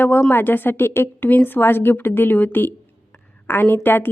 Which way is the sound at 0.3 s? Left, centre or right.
Left.